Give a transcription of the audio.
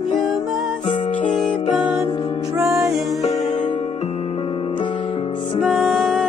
You must keep on trying. Smile.